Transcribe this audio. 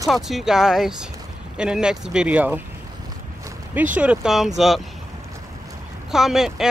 Talk to you guys in the next video. Be sure to thumbs up, comment, and